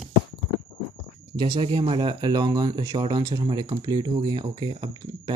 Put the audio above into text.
जैसा कि हमारा long short answer हमारे कंप्लीट हो गए हैं। ओके, अब।